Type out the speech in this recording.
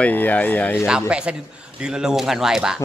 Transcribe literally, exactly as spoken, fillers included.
Iya iya iya. Capek saya di, di lelewungan wae, Pak.